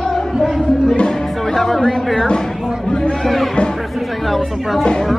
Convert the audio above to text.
So we have our green beer. Kristen's hanging out with some friends from work.